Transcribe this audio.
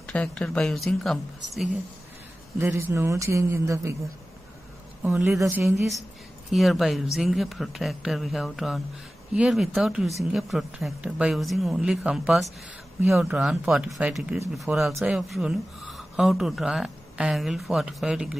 Protractor by using compass. Here there is no change in the figure. Only the change is here by using a protractor we have drawn. Here without using a protractor, by using only compass we have drawn 45 degrees. Before also I have shown you how to draw angle 45 degrees.